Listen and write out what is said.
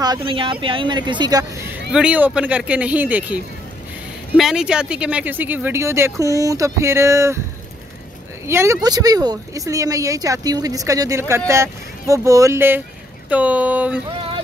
तो मैं यहाँ पे आई हूँ, मैंने किसी का वीडियो ओपन करके नहीं देखी। मैं नहीं चाहती कि मैं किसी की वीडियो देखूँ तो फिर यानी कि कुछ भी हो, इसलिए मैं यही चाहती हूँ कि जिसका जो दिल करता है वो बोल ले। तो।